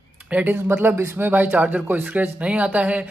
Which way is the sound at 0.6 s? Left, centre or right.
Right.